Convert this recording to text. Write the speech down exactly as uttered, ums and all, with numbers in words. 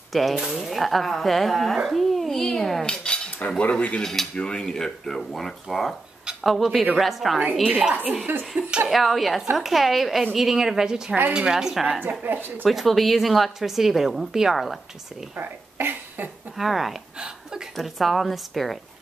Day, Day of, the, year. year. And what are we gonna be doing at uh, one o'clock? Oh, we'll be at a restaurant eating. Oh, yes, okay. And eating at a vegetarian restaurant, which will be using electricity, but it won't be our electricity. Right. All right. But it's all in the spirit.